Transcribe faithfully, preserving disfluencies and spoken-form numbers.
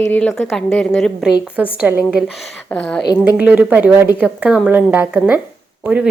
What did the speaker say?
ഏരിയയിലൊക്കെ കണ്ടുവരുന്ന ഒരു ബ്രേക്ക്ഫാസ്റ്റ് അല്ലെങ്കിൽ എന്തെങ്കിലും ഒരു പരിപാടിക്കൊക്കെ നമ്മൾ ഉണ്ടാക്കുന്ന ഒരു.